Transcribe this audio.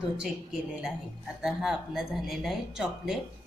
तो चेक केलेला आहे. आता हा आपला झालेला आहे चॉकलेट.